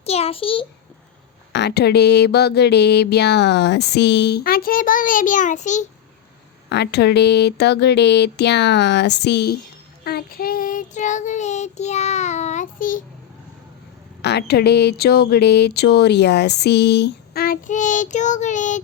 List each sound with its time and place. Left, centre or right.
0.0 s a sound: left
1.5 s speech: left
6.7 s speech: left
10.0 s child singing: left
14.2 s speech: left